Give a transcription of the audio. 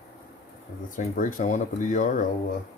If this thing breaks and I wind up in the ER, I'll